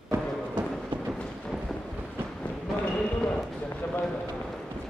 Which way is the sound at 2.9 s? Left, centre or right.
Left.